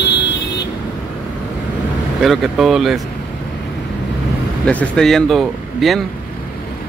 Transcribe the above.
Espero que todo les esté yendo bien.